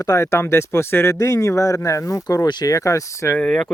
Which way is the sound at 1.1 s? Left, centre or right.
Left.